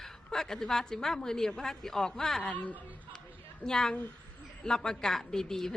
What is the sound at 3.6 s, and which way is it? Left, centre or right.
Speech, centre.